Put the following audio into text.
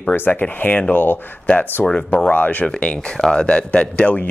That could handle that sort of barrage of ink, that deluge.